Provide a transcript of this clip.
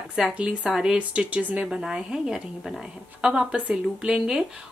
Exactly सारे stitches में बनाए हैं या नहीं बनाए हैं। अब वापस से लूप लेंगे।